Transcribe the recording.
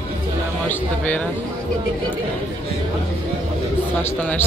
Evo, možete birati. Svašta nešto.